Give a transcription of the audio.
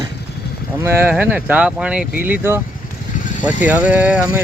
અમે હે ને ચા પાણી પી લીધો, પછી હવે અમે.